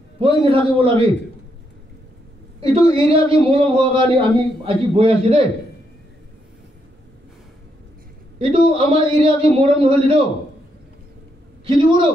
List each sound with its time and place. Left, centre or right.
0.2 s speech: right
2.6 s speech: right
8.4 s speech: right